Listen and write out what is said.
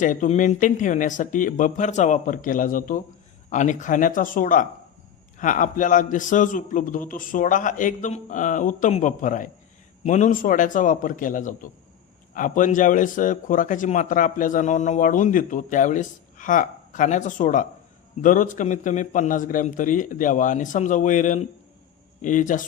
आहे तो मेंटेन ठेवण्यासाठी बफरचा वापर केला जातो आणि खाण्याचा सोडा हा आपल्याला अगदी सहज उपलब्ध होतो. सोडा हा एकदम उत्तम बफर आहे, म्हणून सोड्याचा वापर केला जातो. आपण ज्यावेळेस खुराकाची मात्रा आपल्या जनावरांना वाढवून देतो, त्यावेळेस हा खाण्याचा सोडा दररोज कमीत कमी 50 ग्रॅम तरी द्यावा. आणि समजा वैरण हे जास्त.